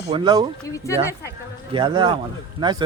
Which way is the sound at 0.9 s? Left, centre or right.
Centre.